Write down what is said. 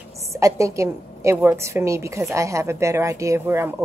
I think it works for me because I have a better idea of where I'm